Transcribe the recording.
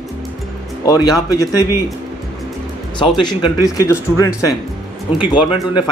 और यहाँ पे जितने भी south Asian countries के जो स्टूडेंट्स हैं उनकी गवर्नमेंट उन्हें।